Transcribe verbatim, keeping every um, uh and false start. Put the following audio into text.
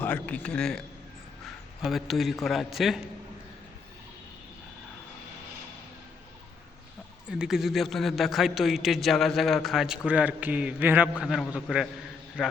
আর কি করে ভাবে তৈরি করা আছে। এদিকে যদি আপনাদের দেখাই তো ইটের জায়গা জায়গা খাঁজ করে আর কি মেহরাব খানার মতো করে।